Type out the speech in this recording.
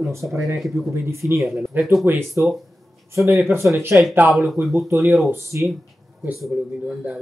Non saprei neanche più come definirle. Detto questo, sono delle persone, c'è il tavolo con i bottoni rossi, questo è quello che vi domandavo.